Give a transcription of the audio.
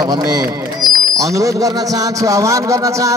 भन्ने अनुरोध गर्न चाहन्छु, आह्वान गर्न चाहन्छु।